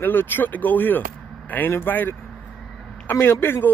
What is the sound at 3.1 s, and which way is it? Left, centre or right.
Speech, left.